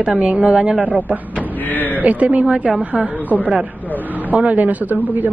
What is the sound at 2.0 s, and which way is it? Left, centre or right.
Speech, right.